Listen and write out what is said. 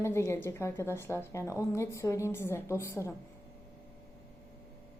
De gelecek arkadaşlar. Yani onu net söyleyeyim size dostlarım.